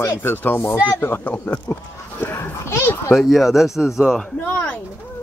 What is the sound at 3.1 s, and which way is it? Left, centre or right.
Speech, centre.